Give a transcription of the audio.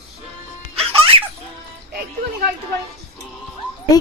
একটুখানি খাও, একটুখানি। এই।